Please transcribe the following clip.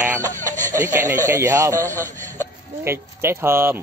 Biết cây này cây gì không? Cây trái thơm.